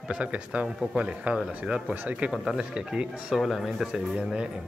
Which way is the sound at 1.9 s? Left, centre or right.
Right.